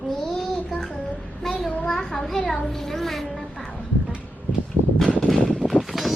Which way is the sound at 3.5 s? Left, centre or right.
Centre.